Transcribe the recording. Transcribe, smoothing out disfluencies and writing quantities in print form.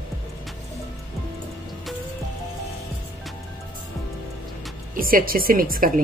इसे अच्छे से मिक्स कर लेंगे।